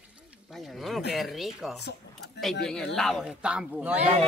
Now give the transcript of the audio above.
Vaya, qué rico. Ey, bien helados están, bu. No, ya.